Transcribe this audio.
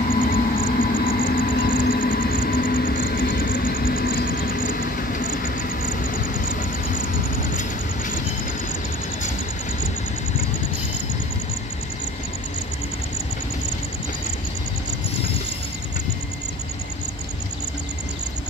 (no speech)